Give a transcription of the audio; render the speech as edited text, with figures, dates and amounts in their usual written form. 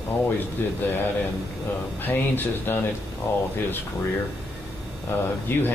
Always did that, and Haynes has done it all of his career. You